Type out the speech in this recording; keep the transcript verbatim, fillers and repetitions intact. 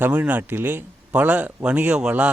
தமிழ்நாட்டிலே பல வணிக வளாக.